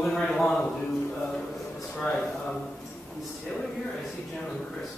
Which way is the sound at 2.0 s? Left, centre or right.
Centre.